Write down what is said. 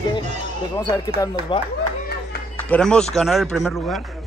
Pues vamos a ver qué tal nos va. Esperemos ganar el primer lugar.